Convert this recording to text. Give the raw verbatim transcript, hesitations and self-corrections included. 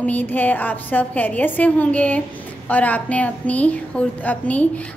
उम्मीद है आप सब खैरियत से होंगे और आपने अपनी अपनी।